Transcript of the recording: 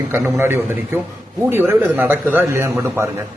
கண்ணு முன்னாடி வந்து நிற்கும். கூடிய விரைவில் இது நடக்குதா இல்லையான்னு மட்டும் பாருங்க.